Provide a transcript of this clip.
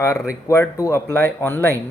Are required to apply online.